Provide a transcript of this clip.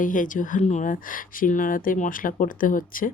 এই যে শিলনোড়াতেই মশলা করতে হচ্ছে।